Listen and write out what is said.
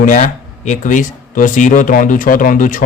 ગુણ્યા 21, તો 0, 3 દુ 6, 3 દુ 6.